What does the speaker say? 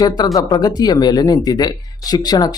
ಕ್ಷೇತ್ರದ ಪ್ರಗತಿಯ ಮೇಲೆ ನಿಂತಿದೆ. ಶಿಕ್ಷಣ.